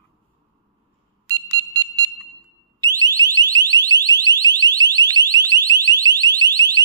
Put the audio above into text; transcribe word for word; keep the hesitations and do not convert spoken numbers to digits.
(no speech)